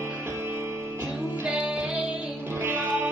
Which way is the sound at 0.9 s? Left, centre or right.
Centre.